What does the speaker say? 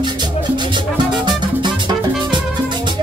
(no speech)